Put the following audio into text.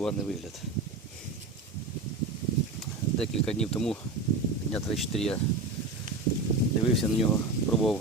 Гарний вигляд. Декілька днів тому, дня 3-4, я дивився на нього, пробував.